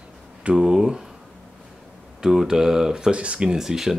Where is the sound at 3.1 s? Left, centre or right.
Right.